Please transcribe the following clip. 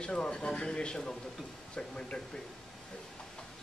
Or combination of the two, segmented pain. Right?